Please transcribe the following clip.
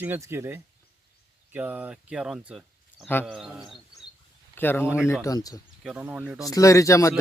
च केलंय कॅरॉनचं. कॅरॉन ओनिटॉनचं. कॅरॉन ऑनिटॉन. स्लरीच्या.